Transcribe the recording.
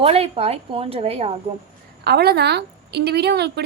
ஓலைப்பாய் போன்றவை ஆகும். அவ்வளோதான். இந்த வீடியோ உங்களுக்கு.